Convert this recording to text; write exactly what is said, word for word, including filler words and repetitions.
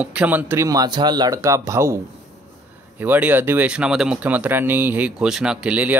मुख्यमंत्री माझा लाडका भाऊ. हिवाळी अधिवेशनामध्ये मुख्यमंत्र्यांनी ही घोषणा केलेली.